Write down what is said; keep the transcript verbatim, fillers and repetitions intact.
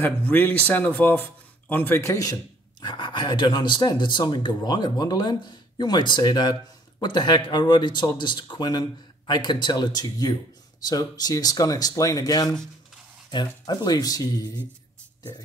Had really sent her off on vacation. I, I don't understand. Did something go wrong at Wonderland? You might say that. What the heck? I already told this to Quinnen. I can tell it to you. So she's gonna explain again. And I believe she... There.